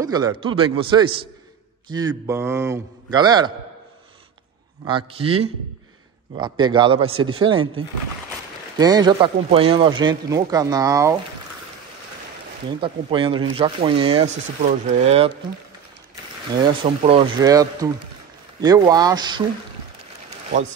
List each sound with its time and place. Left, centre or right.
0.0 s speech: centre
4.8 s speech: centre
8.7 s speech: centre
12.8 s speech: centre
17.0 s speech: centre